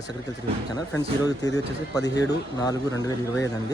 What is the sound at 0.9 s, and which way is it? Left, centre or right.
Speech, centre.